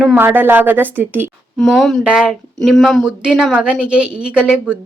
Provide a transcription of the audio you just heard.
ಮಾಡಲಾಗದ ಸ್ಥಿತಿ. Mom, dad, ನಿಮ್ಮ ಮುದ್ದಿನ ಮಗನಿಗೆ ಈಗಲೇ ಬುದ್ಧಿ.